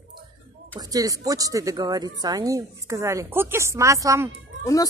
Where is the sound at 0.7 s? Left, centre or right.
Centre.